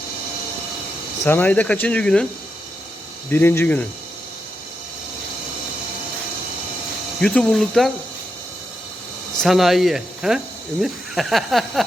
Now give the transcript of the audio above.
Sanayide kaçıncı günün? Birinci günün. YouTuber'luktan sanayiye. He Emir?